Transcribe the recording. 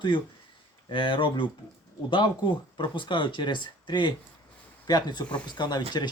Роблю удавку, пропускаю через 3, п'ятницю пропускав навіть через.